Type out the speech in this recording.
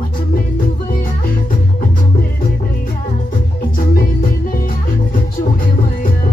అచ్చమే నువ్వయ్యా, అచ్చమే నేనయ్యా, ఇచ్చమే నేనయ్యా, ఇచ్చం ఏమయ్యా.